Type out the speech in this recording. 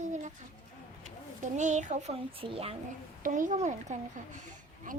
นะคะ เดี๋ยวนี้เขาฟังเสียง ตรงนี้ก็เหมือนกันค่ะ อัน